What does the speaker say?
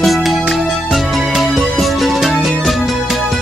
(no speech)